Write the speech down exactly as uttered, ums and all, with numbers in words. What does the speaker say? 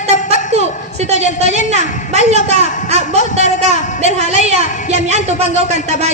Tappakku sitojen-tojenna balloka abbotaroka berhalaya yami antu panggaukan tabai.